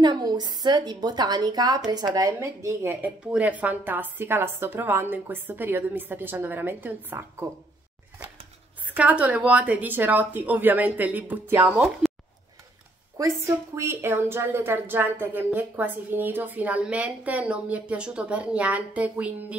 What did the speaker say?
Una mousse di Botanica presa da MD che è pure fantastica, la sto provando in questo periodo e mi sta piacendo veramente un sacco. Scatole vuote di cerotti, ovviamente li buttiamo. Questo qui è un gel detergente che mi è quasi finito finalmente, non mi è piaciuto per niente, quindi